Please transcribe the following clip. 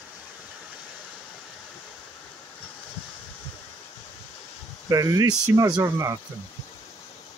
Bellissima giornata.